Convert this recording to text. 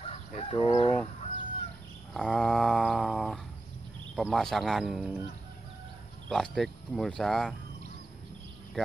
Itu pemasangan plastik mulsa.